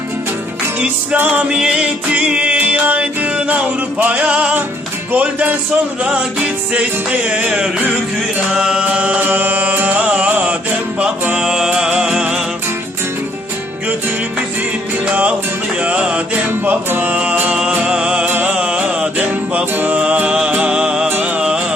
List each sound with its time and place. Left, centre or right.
1.4 s music: centre
8.5 s music: centre
8.8 s music: right
11.3 s music: centre
15.1 s music: right
16.3 s music: right
17.5 s music: right
19.7 s music: right
20.0 s music: right
21.1 s music: right